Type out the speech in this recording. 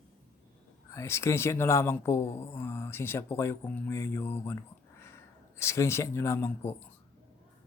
Ay, screenshot nyo lamang po. Sinsya po kayo kung medyo ano po. Screenshot nyo lamang po.